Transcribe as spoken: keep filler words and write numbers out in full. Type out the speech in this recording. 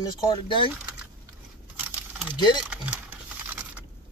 In this car today. You get it?